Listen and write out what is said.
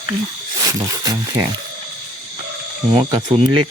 ดอกยางแข็ง หัวกระสุนเล็ก